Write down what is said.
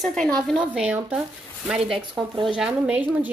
R$ 69,90. Maridex comprou já no mesmo dia.